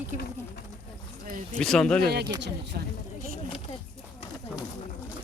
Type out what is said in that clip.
Bir sandalye. Buraya geçin lütfen.